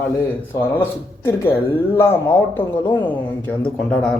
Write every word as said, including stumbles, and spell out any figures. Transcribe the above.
So அதனால் சுற்றி இருக்க எல்லா மாவட்டங்களும் இங்கே வந்து கொண்டாட.